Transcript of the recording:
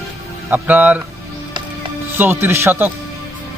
আপনার 34 শতক।